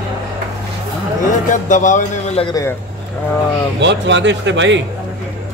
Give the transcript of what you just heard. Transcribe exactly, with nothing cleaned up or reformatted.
ये क्या दबावे में लग रहे हैं। बहुत स्वादिष्ट है भाई।